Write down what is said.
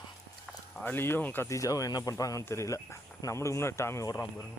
அலியும் கத்தீஜாவும் என்ன பண்ணுறாங்கன்னு தெரியல. நம்மளுக்கு முன்னாடி டாமி ஓடுறான் பாருங்க.